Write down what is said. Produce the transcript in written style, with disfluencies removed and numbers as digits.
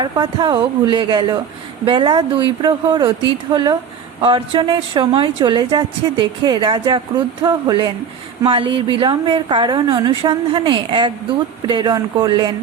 কথাও ভুলে গেল। বেলা দুই প্রহর অতীত হল। অর্চনের সময় চলে যাচ্ছে দেখে রাজা ক্রুদ্ধ হলেন। মালির বিলম্বের কারণ অনুসন্ধানে এক দূত প্রেরণ করলেন।